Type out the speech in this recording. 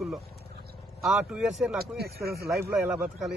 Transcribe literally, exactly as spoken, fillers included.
స్కూల్లో. ఆ టూ ఇయర్సే నాకు ఎక్స్పీరియన్స్, లైఫ్లో ఎలా బతకాలి.